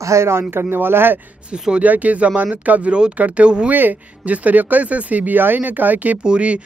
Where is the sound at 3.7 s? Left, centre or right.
Right.